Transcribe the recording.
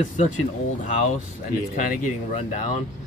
It's such an old house and it's kind of getting run down.